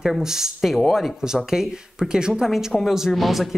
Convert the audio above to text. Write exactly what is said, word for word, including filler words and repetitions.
Termos teóricos, ok? Porque juntamente com meus irmãos aqui